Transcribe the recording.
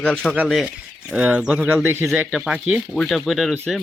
সকালে গতকাল দেখি যে একটা পাখি উল্টা পড়ে রয়েছে।